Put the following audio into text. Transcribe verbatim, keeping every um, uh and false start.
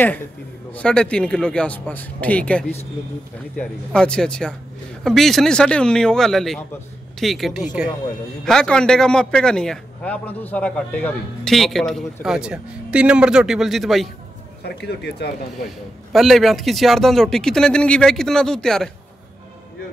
साढ़े तीन किलो के आसपास, ठीक है। बीस किलो दूध है नहीं तैयारी का। अच्छा अच्छा, बीस नहीं साढ़े उन्नीस होगा ले ले। हाँ बस। ठीक है ठीक है। है कांडे का मापे का नहीं है? है अपना दूध सारा काटेगा भी। ठीक है। अच्छा, तीन नंबर झोटी बलजीत भाई। सर की झोटी है, चार दांत भाई साहब। पहले ब्यांत की चार दांत झोटी, कितने दिन की भाई, कितना दूध तैयार है?